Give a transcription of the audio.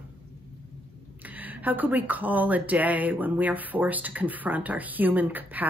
How could we call a day when we are forced to confront our human capacity?